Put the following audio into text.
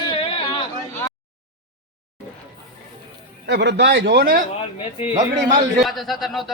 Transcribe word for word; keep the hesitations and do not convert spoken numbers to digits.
એ ભરતભાઈ, જોવો ને, લગડી માલ છે. પાંચ, સાત, નવ.